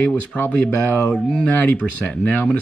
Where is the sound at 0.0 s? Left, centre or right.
Left.